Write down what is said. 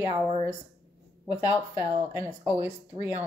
Hours without fail, and it's always 3 ounces.